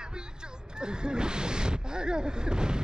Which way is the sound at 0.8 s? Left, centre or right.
Right.